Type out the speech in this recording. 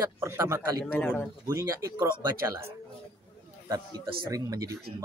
Pertama kali turun bunyinya Iqra, bacalah. Tapi kita sering menjadi umat.